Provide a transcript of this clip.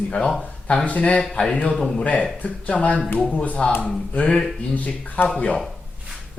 니까요. 당신의 반려동물의 특정한 요구사항을 인식하고요.